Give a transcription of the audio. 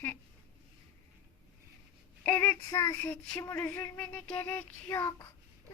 Evet Sunset Shimmer, üzülmene gerek yok.